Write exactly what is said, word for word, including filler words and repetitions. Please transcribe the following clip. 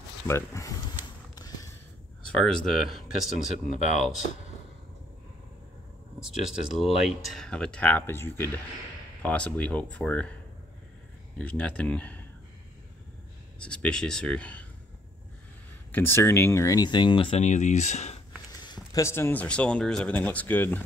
But as far as the pistons hitting the valves, it's just as light of a tap as you could possibly hope for. There's nothing suspicious or concerning or anything with any of these pistons or cylinders. Everything looks good.